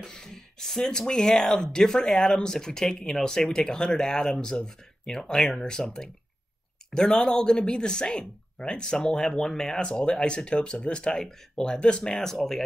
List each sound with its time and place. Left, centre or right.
0.0 s speech: centre
6.9 s speech: centre